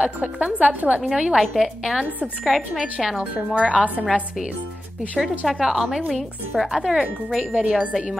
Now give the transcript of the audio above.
A quick thumbs up to let me know you liked it, and subscribe to my channel for more awesome recipes. Be sure to check out all my links for other great videos that you